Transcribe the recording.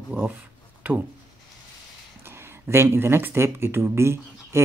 of 2. Then in the next step it will be